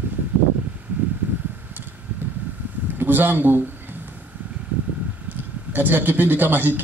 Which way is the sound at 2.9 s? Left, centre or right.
Right.